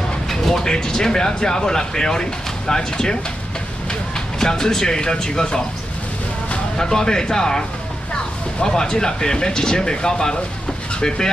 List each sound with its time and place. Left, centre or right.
0.7 s speech: centre
4.4 s speech: centre
6.8 s speech: centre